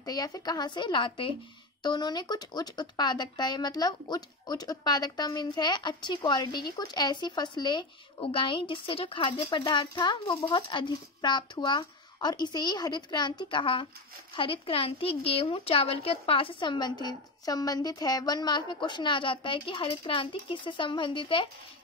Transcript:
या फिर कहाँ से लाते। तो उन्होंने कुछ उच्च उत्पादकता, मतलब उच्च उत्पादकता मीन्स है अच्छी क्वालिटी की कुछ ऐसी फसलें उगाई जिससे जो खाद्य पदार्थ था वो बहुत अधिक प्राप्त हुआ, और इसे ही हरित क्रांति कहा। हरित क्रांति गेहूं चावल के उत्पाद से संबंधित है। 1 मार्क में क्वेश्चन आ जाता है कि हरित क्रांति किससे संबंधित है?